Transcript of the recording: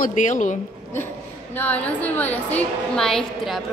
Modelo? No, no soy modelo, soy maestra.